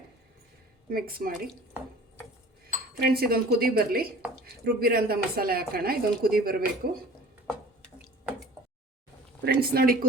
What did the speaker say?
Mix ಮಾಡಿ friends. ಇದೊಂದು ಕುದಿ ಬರಲಿ. ರುಬ್ಬಿರೋಂಥ ಮಸಾಲೆ ಹಾಕೋಣ. ಇದೊಂದು ಕುದಿ ಬರಬೇಕು ಫ್ರೆಂಡ್ಸ್. ನೋಡಿ.